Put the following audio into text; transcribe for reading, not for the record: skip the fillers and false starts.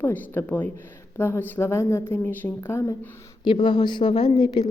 З тобою, благословенна ти між жінками і благословенний плід.